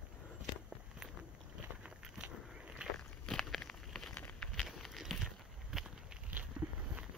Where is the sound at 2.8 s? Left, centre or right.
Right.